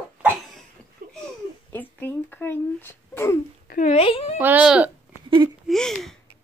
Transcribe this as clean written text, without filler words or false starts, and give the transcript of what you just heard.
It's been cringe. Cringe. What up?